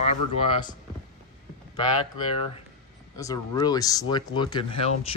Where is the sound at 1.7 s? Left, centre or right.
Centre.